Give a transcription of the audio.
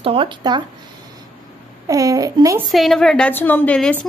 Estoque, tá? Nem sei, na verdade, se o nome dele é esse.